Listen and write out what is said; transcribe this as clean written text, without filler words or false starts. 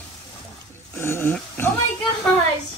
Oh my gosh!